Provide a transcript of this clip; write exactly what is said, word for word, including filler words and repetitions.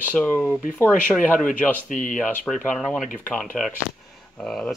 So before I show you how to adjust the uh, spray pattern, I want to give context. Uh, that's